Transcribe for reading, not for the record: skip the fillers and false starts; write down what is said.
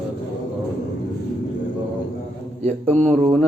യഅ്മുറൂന.